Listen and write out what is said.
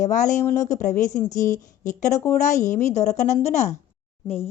దేవాలయంలోకి ప్రవేశించి ఇక్కడ కూడా ఏమీ దొరకనందున నెయ్యి.